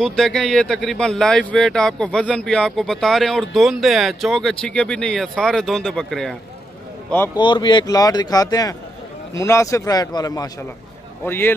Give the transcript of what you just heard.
खुद देखें, ये तकरीबन लाइफ वेट आपको वजन भी आपको बता रहे हैं और दोंदे हैं, चौके छिके भी नहीं है, सारे दोंदे बकरे हैं। तो आपको और भी एक लाट दिखाते हैं मुनासिब रेट वाले माशाल्लाह। और ये।